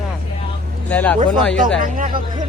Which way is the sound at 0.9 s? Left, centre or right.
Centre.